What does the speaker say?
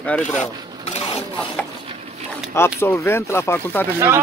Care treabă? Absolvent la facultatea de